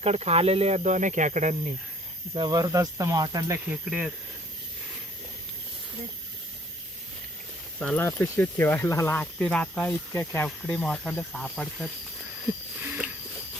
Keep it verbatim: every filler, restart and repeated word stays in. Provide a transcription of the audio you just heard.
कड खालेले आहेत दोन्ही खेकड्यांनी. जबरदस्त मोठ्यांना खेकडे आहेत. चला, पिशवीत ठेवायला लागतील आता, इतक्या खेकडे मोठ्याला सापडतात.